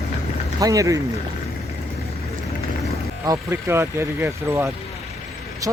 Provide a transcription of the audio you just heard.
황해루입니다. 아프리카 대륙에 들어와.